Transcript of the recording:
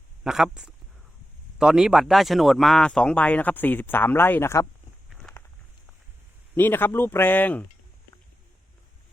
นะครับ ตอนนี้บัตรได้โฉนดมา2ใบนะครับ43ไร่นะครับ นี่นะครับรูปแรง